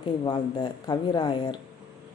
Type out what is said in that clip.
வாழ்ந்த கவிராயர்.